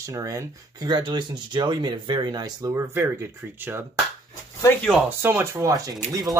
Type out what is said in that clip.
In. Congratulations, Joe. You made a very nice lure. Very good creek chub. Thank you all so much for watching. Leave a like.